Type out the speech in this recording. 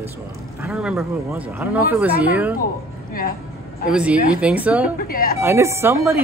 As well. I don't remember who it was. I don't know if it was you. Yeah. It was you. You think so? Yeah. I knew somebody.